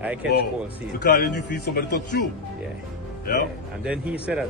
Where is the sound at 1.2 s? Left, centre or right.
Left.